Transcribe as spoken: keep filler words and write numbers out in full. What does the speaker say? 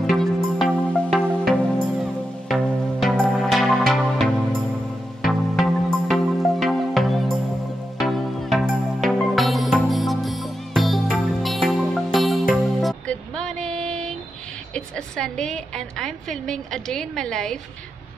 Good morning. It's a Sunday and I'm filming a day in my life.